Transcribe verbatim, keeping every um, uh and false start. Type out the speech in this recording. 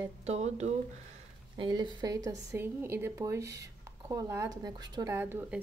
É todo ele feito assim e depois colado, né, costurado.